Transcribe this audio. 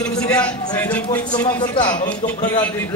Bersedia, saya jemput semua peserta untuk berada di